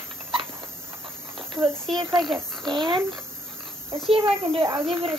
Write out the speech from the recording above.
Look, see, it's like a stand. Let's see if I can do it. I'll give it a